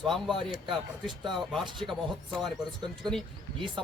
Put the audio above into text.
స్వామివారి యొక్క ప్రతిష్టా వార్షిక మహోత్సవాన్ని పురస్కరించుకుని ఈ.